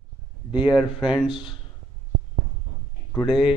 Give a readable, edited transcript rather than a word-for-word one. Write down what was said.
Dear friends, today